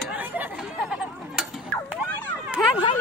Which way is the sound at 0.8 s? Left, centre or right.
Centre.